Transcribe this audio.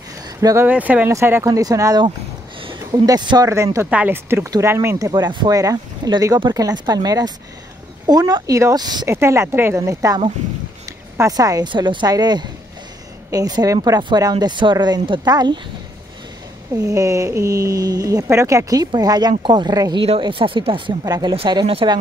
Luego se ven los aire acondicionados, un desorden total estructuralmente por afuera. Lo digo porque en las palmeras 1 y 2, esta es la 3 donde estamos, pasa eso, los aires se ven por afuera un desorden total. Y espero que aquí pues hayan corregido esa situación para que los aires no se vean.